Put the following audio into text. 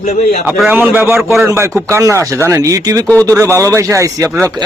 আপনারা এমন ব্যবহার করেন ভাই, খুব কান্না আসে জানেন। ইউটিউবে কবুতরের ভালোবাসে আইছি, আপনারা।